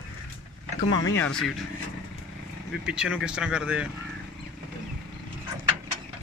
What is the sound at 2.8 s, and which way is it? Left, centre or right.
Speech, centre.